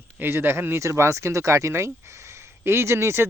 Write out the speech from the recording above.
এই যে দেখেন নিচের ব্রাঞ্চ কিন্তু কাটি নাই। এই যে নিচের।